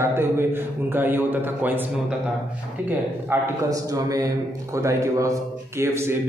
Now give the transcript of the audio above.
जाते हुए उनका ये होता था, कॉइन्स में होता था, ठीक है। आर्टिकल्स जो हमें खुदाई के वक्त केव से।